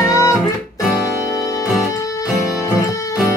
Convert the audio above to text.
Everything.